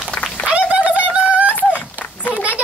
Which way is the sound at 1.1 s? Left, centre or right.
Right.